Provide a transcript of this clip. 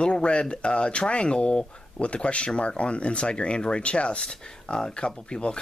Little red triangle with the question mark on inside your Android chest. A couple people have